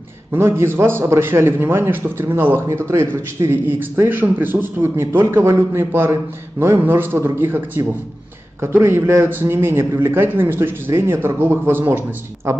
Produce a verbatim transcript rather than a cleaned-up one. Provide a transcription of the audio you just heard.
Многие из вас обращали внимание, что в терминалах MetaTrader четыре и Xstation присутствуют не только валютные пары, но и множество других активов, которые являются не менее привлекательными с точки зрения торговых возможностей. Об